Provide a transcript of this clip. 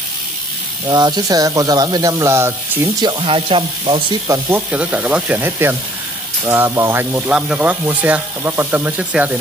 Chiếc xe có giá bán bên em là 9.200.000, bao ship toàn quốc cho tất cả các bác chuyển hết tiền và bảo hành 1 năm cho các bác mua xe. Các bác quan tâm đến chiếc xe thì.